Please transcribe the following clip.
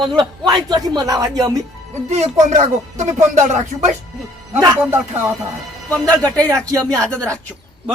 Y ચોથી મનાવા દે અમે. તે એક કામ રાખો, તમે પમદાળ રાખશું બસ. ના. અમે પમદાળ ખાવા થાય. પમદાર ઘટાઈ રાખીએ અમે, આદત રાખશું.